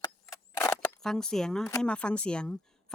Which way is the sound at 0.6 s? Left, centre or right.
Centre.